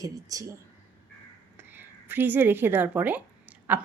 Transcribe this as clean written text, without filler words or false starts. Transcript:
দিচ্ছি। ফ্রিজে রেখে দেওয়ার পরে।